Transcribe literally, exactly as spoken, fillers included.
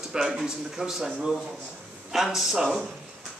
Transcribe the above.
About using the cosine rule, and so.